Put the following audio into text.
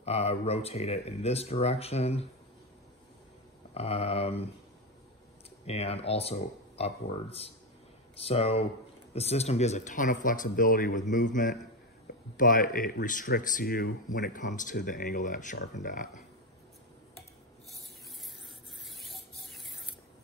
rotate it in this direction, and also upwards. So the system gives a ton of flexibility with movement, but it restricts you when it comes to the angle that it's sharpened at.